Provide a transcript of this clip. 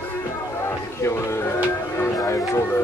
McEwen, Davis, all the